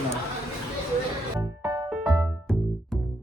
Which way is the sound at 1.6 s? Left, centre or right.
Centre.